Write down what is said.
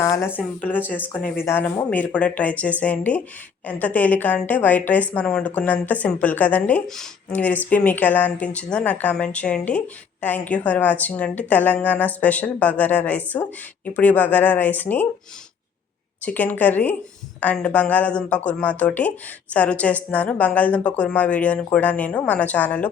చాలా సింపుల్గా చేసుకునే విధానము, మీరు కూడా ట్రై చేసేయండి. ఎంత తేలిక అంటే వైట్ రైస్ మనం వండుకున్నంత సింపుల్ కదండి. ఈ రెసిపీ మీకు ఎలా అనిపించిందో నాకు కామెంట్ చేయండి. Thank you for watching అండి. Telangana special bagara rice. ఇప్పుడు ఈ బగారా రైస్ని chicken curry and బంగాళాదుంప కుర్మాతోటి సర్వ్ చేస్తున్నాను. బంగాళదుంప కుర్మా వీడియోని కూడా నేను మన ఛానల్లో.